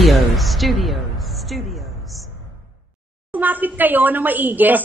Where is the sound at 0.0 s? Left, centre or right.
Centre.